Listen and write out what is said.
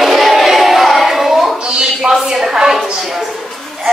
I posłuchajcie.